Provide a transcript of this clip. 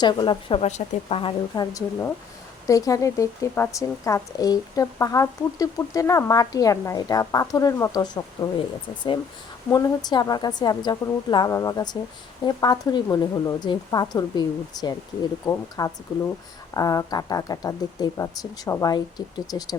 করলাম সবার সাথে পাহাড়ে ওঠার জন্য। তো এখানে দেখতে পাচ্ছেন কাজ, এইটা পাহাড় পুড়তে পুড়তে না মাটি আর না, এটা পাথরের মতো শক্ত হয়ে গেছে। সেম মনে হচ্ছে আমার কাছে, আমি যখন উঠলাম আমার কাছে পাথরই মনে হলো যে পাথর বেয়ে উঠছে আর কি। এরকম খাঁজগুলো কাটা কাটা দেখতেই পাচ্ছেন। সবাই একটু একটু চেষ্টা।